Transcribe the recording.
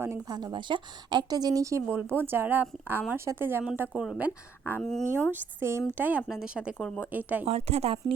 অনেক ভালোবাসা। একটা জিনিসই বলবো, যারা আমার সাথে যেমনটা করবেন আমিও সেমটাই আপনাদের সাথে করব, এটাই। অর্থাৎ আপনি।